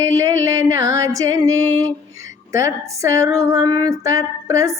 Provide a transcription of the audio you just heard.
ലലനാജനെ തത്സർവം.